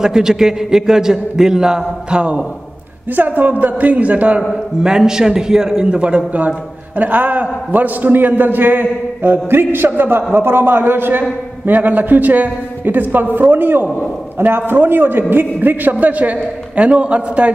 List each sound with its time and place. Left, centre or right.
0.0 s a man's voice: centre
3.2 s a man's voice: right
4.4 s a man's voice: centre; by 17.5 s right